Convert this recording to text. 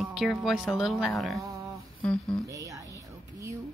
Make your voice a little louder. Mm-hmm. May I help you?